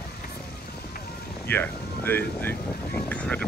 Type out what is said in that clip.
Yeah, the incredible.